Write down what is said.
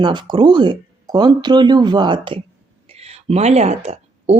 Навкруги контролювати. Малята, у